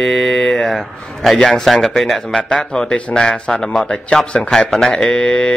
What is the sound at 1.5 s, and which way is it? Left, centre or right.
Speech, centre.